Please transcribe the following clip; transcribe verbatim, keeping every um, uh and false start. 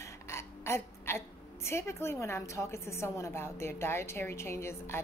I, I, I typically, when I'm talking to someone about their dietary changes, I